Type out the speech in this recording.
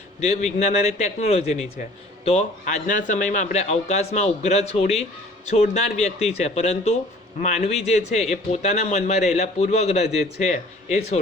જે વિજ્ઞાન અને ટેકનોલોજીની છે. તો આજના સમયમાં આપણે અવકાશમાં ઉપગ્રહ છોડનાર વ્યક્તિ છે, પરંતુ માનવી જે છે એ પોતાના મનમાં રહેલા પૂર્વગ્રહ જે છે એ છોડ.